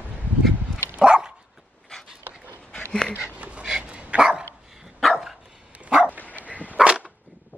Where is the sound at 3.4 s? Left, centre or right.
Right.